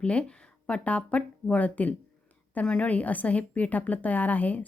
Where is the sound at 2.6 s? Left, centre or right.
Centre.